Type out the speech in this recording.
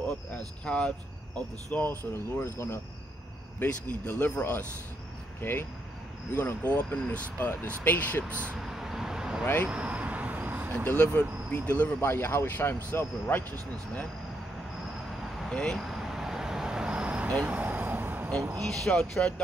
Up as calves of the stall. So the Lord is going to basically deliver us. Okay, we're going to go up in the spaceships, all right, and be delivered by Yahawashi himself with righteousness, man. Okay, and ye shall tread